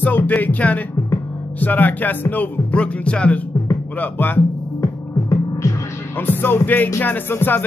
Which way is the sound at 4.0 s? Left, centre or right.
Left.